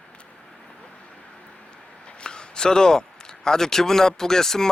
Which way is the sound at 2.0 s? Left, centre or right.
Left.